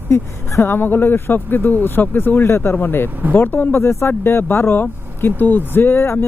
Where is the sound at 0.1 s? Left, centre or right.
Left.